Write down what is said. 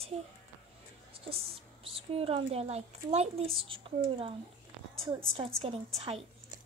Just screw it on there, like lightly screw it on until it starts getting tight.